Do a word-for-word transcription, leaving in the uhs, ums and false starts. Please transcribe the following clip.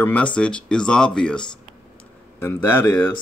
Message is obvious, and that is.